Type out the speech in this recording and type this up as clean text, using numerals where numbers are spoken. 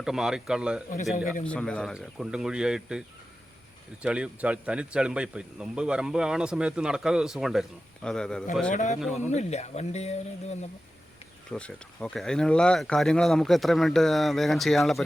മാറിക്കാനുള്ള ഇതില്ല. സംവിധാനമില്ല. കുണ്ടും കുഴിയായിട്ട് ചളി തനി ചളിമ്പായി പോയി. മുമ്പ് വരമ്പ് ആണ സമയത്ത് നടക്കാൻ സുഖമുണ്ടായിരുന്നു. അതെ അതെ അതെ റോഡൊന്നുമില്ല. വണ്ടി ഒരു ഇത് വന്നപ്പോൾ. തീർച്ചയായിട്ടും. ഓക്കെ, അതിനുള്ള കാര്യങ്ങൾ നമുക്ക് എത്രയും വേഗം ചെയ്യാനുള്ള.